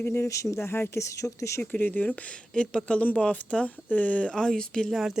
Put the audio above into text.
Sevinirim. Şimdi herkese çok teşekkür ediyorum. Evet, bakalım bu hafta A101'lerde.